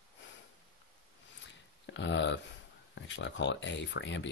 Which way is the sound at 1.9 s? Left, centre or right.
Left.